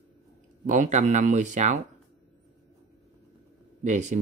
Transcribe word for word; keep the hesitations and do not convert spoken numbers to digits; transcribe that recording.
bốn trăm năm mươi sáu decimet.